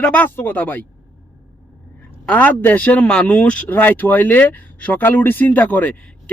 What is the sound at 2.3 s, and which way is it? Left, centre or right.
Speech, centre.